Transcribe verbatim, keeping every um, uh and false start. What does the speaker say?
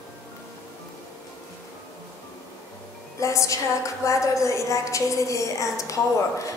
Let's check whether the electricity and power.